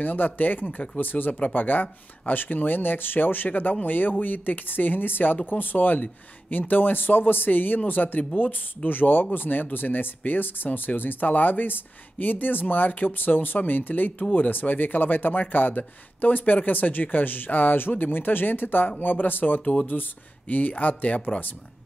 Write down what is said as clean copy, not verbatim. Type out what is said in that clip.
Dependendo da técnica que você usa para apagar, acho que no NXShell chega a dar um erro e ter que ser reiniciado o console. Então é só você ir nos atributos dos jogos, né, dos NSPs, que são seus instaláveis, e desmarque a opção somente leitura. Você vai ver que ela vai estar marcada. Então espero que essa dica ajude muita gente, tá? Um abração a todos e até a próxima.